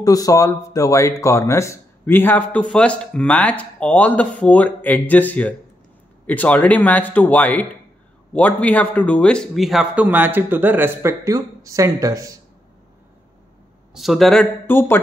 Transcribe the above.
To solve the white corners, we have to first match all the four edges here. It's already matched to white. What we have to do is we have to match it to the respective centers. So there are two